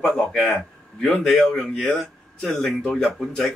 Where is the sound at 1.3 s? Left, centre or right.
Centre.